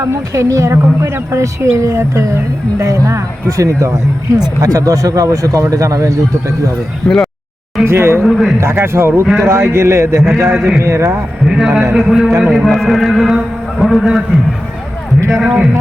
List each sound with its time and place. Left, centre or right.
0.3 s a woman's voice: right
7.1 s a man's voice: centre
7.9 s a man's voice: right
8.2 s a man's voice: centre
8.6 s a man's voice: right
9.2 s a man's voice: centre
9.5 s a man's voice: right
11.5 s a man's voice: centre
15.4 s speech: centre